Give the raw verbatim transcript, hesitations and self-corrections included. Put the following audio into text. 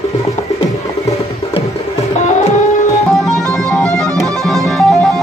(no speech)